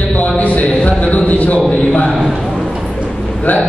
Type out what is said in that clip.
กรพิเศษท่านเป็นรุ่นที่โชคดีมาก และ